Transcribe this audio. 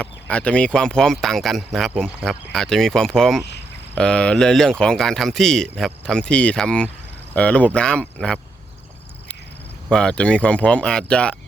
อาจจะมีความพร้อมต่างกันนะครับผมนะครับอาจจะมีความพร้อม เรื่องของการทำที่นะครับทำที่ทำระบบน้ำนะครับ ว่าจะมีความพร้อมอาจจะ